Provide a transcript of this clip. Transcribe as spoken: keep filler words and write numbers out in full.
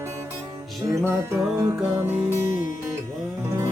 ရေမတော့ကမီဝါ။